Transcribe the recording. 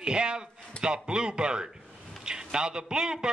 We have the Bluebird. Now the Bluebird.